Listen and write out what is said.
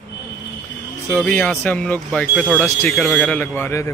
सो अभी यहाँ से हम लोग बाइक पे थोड़ा स्टिकर वगैरह लगवा रहे थे।